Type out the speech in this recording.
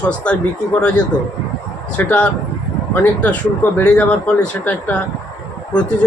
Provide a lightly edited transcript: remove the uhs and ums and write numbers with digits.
সস্তায় বিক্রি করা যেত, সেটা অনেকটা শুল্ক বেড়ে যাওয়ার ফলে সেটা একটা প্রতিযোগিতা।